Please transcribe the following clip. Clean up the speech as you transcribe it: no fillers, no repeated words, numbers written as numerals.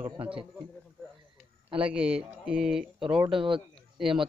పంచాయతీ. అలాగే ఈ రోడ్డు ఏమో.